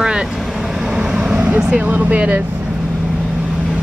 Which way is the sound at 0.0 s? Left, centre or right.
Centre.